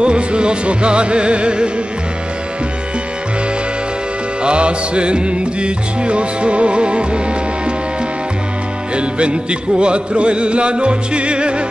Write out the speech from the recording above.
Los hogares hacen dichoso el 24 en la noche.